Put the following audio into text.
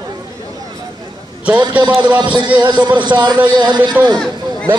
चोट के बाद वापसी की है सुपरस्टार ने, ये है मितू।